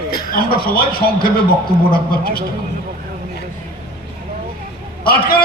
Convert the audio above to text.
আমরা সবাই সংক্ষেপে বক্তব্য রাখবার চেষ্টা করি। আজকের।